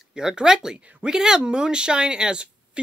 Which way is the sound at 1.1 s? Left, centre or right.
Centre.